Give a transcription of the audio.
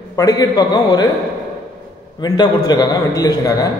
படிக்கட்டு பக்கம் ஒரு விண்டோ கொடுத்துருக்காங்க வென்டிலேஷனுக்காக.